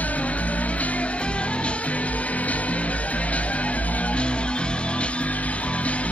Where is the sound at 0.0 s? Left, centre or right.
Left.